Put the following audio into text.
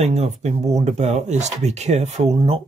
Thing I've been warned about is to be careful not